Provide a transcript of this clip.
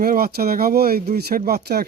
বাচ্চা দেখাবো। এই দুই সেট বাচ্চা।